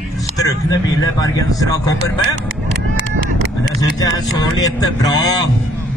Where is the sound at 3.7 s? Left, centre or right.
Centre.